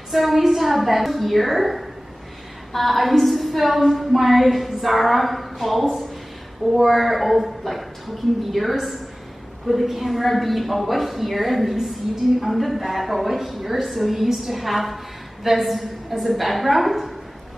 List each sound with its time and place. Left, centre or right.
0.1 s a woman's voice: centre